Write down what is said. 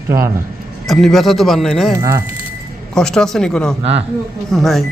না। আপনি ব্যথা তো পান নাই না? না। কষ্ট আছে নি কোনো? না। নাই।